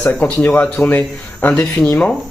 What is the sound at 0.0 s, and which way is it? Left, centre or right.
Speech, centre.